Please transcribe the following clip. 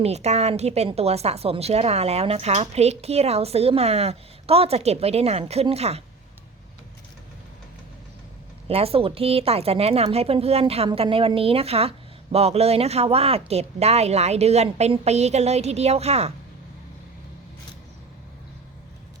มีก้านที่เป็นตัวสะสมเชื้อราแล้วนะคะ พริกที่เราซื้อมาก็จะเก็บไว้ได้นานขึ้นค่ะ และสูตรที่ต่ายจะแนะนำให้เพื่อนๆทำกันในวันนี้นะคะ บอกเลยนะคะว่าเก็บได้หลายเดือนเป็นปีกันเลยทีเดียวค่ะ